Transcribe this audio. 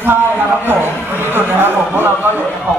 ใช่ครับผมที่สุดนะครับผมพวกเราก็อยากจะขอบ